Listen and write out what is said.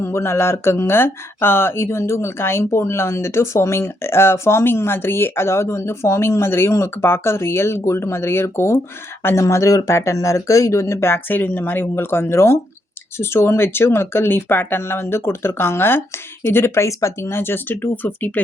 ரொம்ப நல்லா இருக்குங்க. இது வந்து உங்களுக்கு ஐம்பொனில் வந்துட்டு ஃபார்மிங் மாதிரியே, அதாவது வந்து ஃபார்மிங் மாதிரியே உங்களுக்கு பார்க்க ரியல் கோல்டு மாதிரியே இருக்கும். அந்த மாதிரி ஒரு பேட்டர்னில் இருக்குது. இது வந்து பேக் சைடு இந்த மாதிரி உங்களுக்கு வந்துடும். ஸோ ஸ்டோன் வச்சு உங்களுக்கு லீஃப் பேட்டர்னில் வந்து கொடுத்துருக்காங்க. இதோட ப்ரைஸ் பார்த்தீங்கன்னா ஜஸ்ட் 250 ப்ளஸ்.